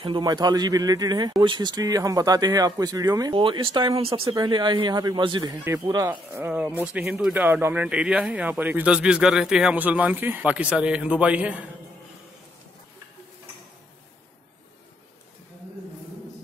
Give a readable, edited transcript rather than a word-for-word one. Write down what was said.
Hindu mythology भी related है, कुछ हिस्ट्री हम बताते हैं आपको इस वीडियो में। और इस टाइम हम सबसे पहले आए हैं यहाँ पे मस्जिद है। ये पूरा mostly Hindu dominant area है। यहाँ पर एक 10-20 घर रहते हैं मुसलमान के, बाकी सारे हिंदू भाई हैं।